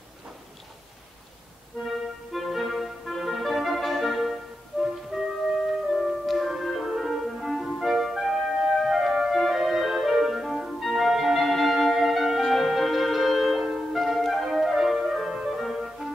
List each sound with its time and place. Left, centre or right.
2.3 s clarinet: centre
5.1 s music: centre
14.0 s flute: centre
15.4 s music: centre